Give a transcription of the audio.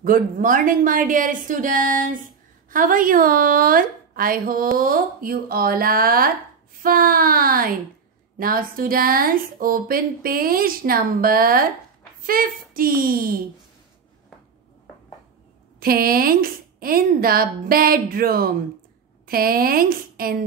Good morning, my dear students. How are you all? I hope you all are fine. Now students, open page number 50. Things in the bedroom. Things in